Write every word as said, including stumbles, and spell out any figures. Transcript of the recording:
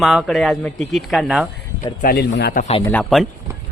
मावाकडे आज मी तिकीट काढणार. तर चालेल मग, आता फायनल आपण.